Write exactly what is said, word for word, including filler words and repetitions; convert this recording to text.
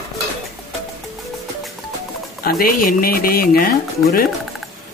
அதே எண்ணெயிலேயேங்க ஒரு